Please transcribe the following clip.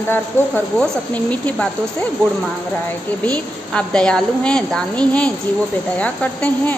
दुकानदार को खरगोश अपनी मीठी बातों से गुड़ मांग रहा है कि भी आप दयालु हैं, दानी हैं, जीवों पे दया करते हैं।